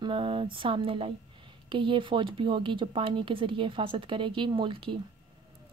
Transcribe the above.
सामने लाई कि ये फ़ौज भी होगी जो पानी के ज़रिए हिफाजत करेगी मुल्क की।